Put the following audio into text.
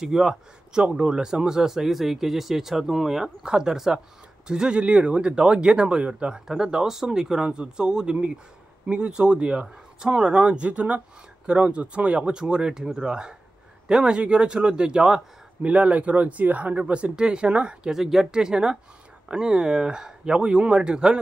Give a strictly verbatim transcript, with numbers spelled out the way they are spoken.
지교야 쪽도라 사무사 사이 사이 केजे 세 차동야 카다르사 주저지 리르 근데 다와 게담바 요르다 단다 다와 숨데 교란조 쪼우데 미 미그 쪼우데야 총라랑 주투나 교란조 총 야고 중거래 팅더라 대마시 교라 철로 데 자 밀라라 교란 지 백 퍼센트 테셔나 계제 겟 테셔나 아니 야고 용 말이.